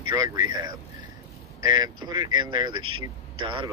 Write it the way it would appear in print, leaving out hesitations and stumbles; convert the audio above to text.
Drug rehab, and put it in there that she died of